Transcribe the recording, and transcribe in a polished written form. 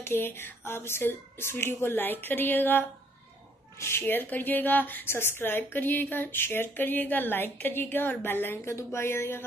कि आप इस वीडियो को लाइक करिएगा, शेयर करिएगा, सब्सक्राइब करिएगा, शेयर करिएगा, लाइक करिएगा और बेल आइकन को दबाइएगा।